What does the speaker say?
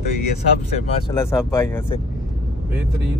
तो ये सब से माशाल्लाह सब भाइयों से। बेहतरीन।